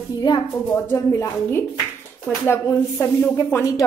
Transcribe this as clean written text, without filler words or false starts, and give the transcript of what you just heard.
है, आपको बहुत जल्द मिलाऊंगी, मतलब उन सभी लोगों के फनी।